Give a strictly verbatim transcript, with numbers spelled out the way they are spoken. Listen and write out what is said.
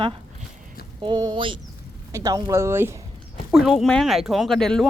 โอ้ย ไม่ต้องเลย อุ้ยลูกแม่ไงท้องกระเด็นร่วง